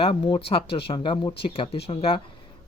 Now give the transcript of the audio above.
মোট ছাত্রের সংখ্যা, মোট শিক্ষার্থীর সংখ্যা।